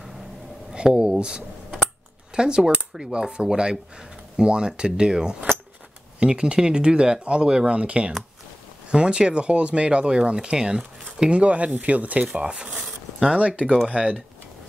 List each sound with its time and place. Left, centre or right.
0.7 s speech: right
2.3 s speech: centre
11.2 s speech: right
14.0 s speech: centre